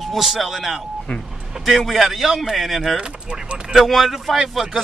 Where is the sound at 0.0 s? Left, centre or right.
Centre.